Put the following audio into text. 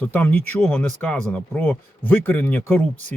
То там нічого не сказано про викорінення корупції.